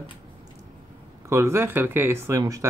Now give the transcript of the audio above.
כל זה חלקי 22.